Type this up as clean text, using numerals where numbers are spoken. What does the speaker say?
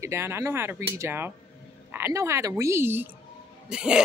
It down. I know how to read, y'all. I know how to read.